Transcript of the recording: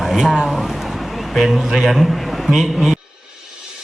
เจ้า เป๋นเหรียญมินิ